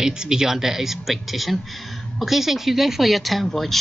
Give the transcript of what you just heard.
It's beyond the expectation. Okay, thank you guys for your time watching.